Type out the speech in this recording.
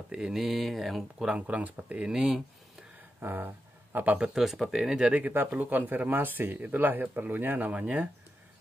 Ini, yang kurang-kurang seperti ini. Apa betul seperti ini? Jadi kita perlu konfirmasi. Itulah ya perlunya namanya.